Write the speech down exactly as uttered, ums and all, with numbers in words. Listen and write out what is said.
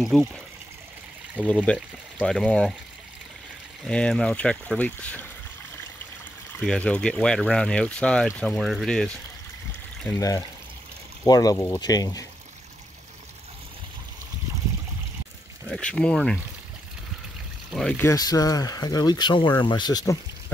Goop a little bit by tomorrow, and I'll check for leaks because it'll get wet around the outside somewhere if it is, and the water level will change. Next morning, well, I guess uh, I got a leak somewhere in my system.